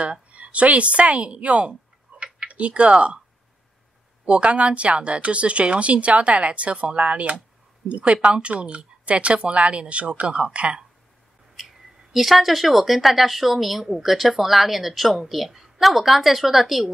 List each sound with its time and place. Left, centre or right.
0.0 s a woman's voice: right
4.3 s speech: right
11.5 s a woman's voice: centre